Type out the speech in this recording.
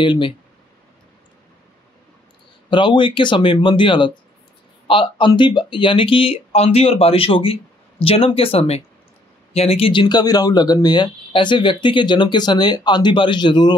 Jail में। राहु एक के समय मंदी हालत, आंधी यानी कि आंधी और बारिश होगी। जन्म के समय यानी कि जिनका भी राहु लगन में है, ऐसे व्यक्ति के जन्म के समय आंधी बारिश जरूर।